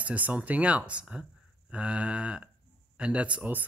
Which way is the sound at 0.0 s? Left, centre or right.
Right.